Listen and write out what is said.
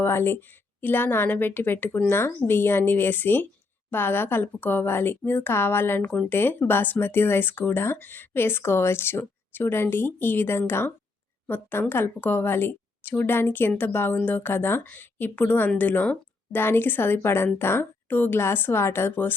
ఇలా నానబెట్టి పెట్టుకున్న బియ్యాన్ని వేసి బాగా కలుపుకోవాలి. మీరు కావాలనుకుంటే బాస్మతి రైస్ కూడా వేసుకోవచ్చు. చూడండి, ఈ విధంగా మొత్తం కలుపుకోవాలి. చూడ్డానికి ఎంత బాగుందో కదా. ఇప్పుడు అందులో దానికి సరిపడంత 2 గ్లాస్ వాటర్.